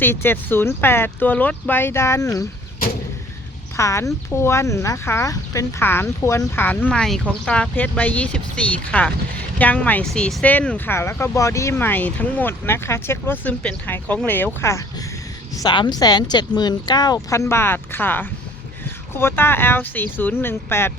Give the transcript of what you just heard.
4708 ตัวรถใบดัน ผานพวนนะคะ เป็นผานพวนผานใหม่ของตราเพชรใบ 24 ค่ะ ยางใหม่ 4 เส้นค่ะ แล้วก็บอดี้ใหม่ทั้งหมดนะคะ เช็ครถซึมเปลี่ยนถ่ายของเหลวค่ะ 379,000 บาทค่ะคูโบต้า L 4018